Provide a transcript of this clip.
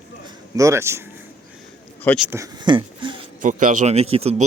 До речі, хочете, покажу вам, який тут.